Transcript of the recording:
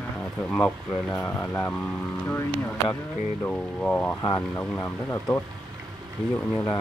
Thợ mộc rồi là làm các cái đồ gò hàn ông làm rất là tốt. Ví dụ như là.